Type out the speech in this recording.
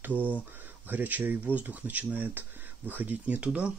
То горячий воздух начинает выходить не туда,